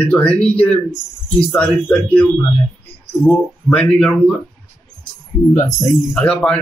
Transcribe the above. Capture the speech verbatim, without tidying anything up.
ये तो है नहीं कि तीस तारीख तक के वो मैं नहीं लड़ूंगा। पूरा सही है। अगर पार्टी।